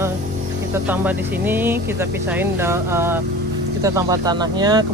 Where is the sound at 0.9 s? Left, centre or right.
Centre.